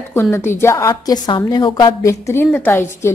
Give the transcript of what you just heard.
को नतीजा आपके सामने होगा। बेहतरीन नताइज के।